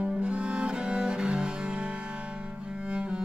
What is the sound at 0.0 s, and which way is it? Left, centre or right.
Cello, right.